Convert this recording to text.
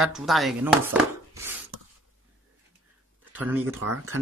猪大爷给弄死了，团成了一个团儿，看。